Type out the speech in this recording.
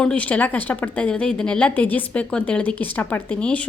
ಇಷ್ಟೆಲ್ಲ ಕಷ್ಟಪಡ್ತಾ ಇದೀವಿ ಅಂದರೆ ಇದನ್ನೆಲ್ಲ ತ್ಯಜಿಸಬೇಕು ಅಂತ ಹೇಳೋದಕ್ಕೆ ಇಷ್ಟಪಡ್ತೀನಿ.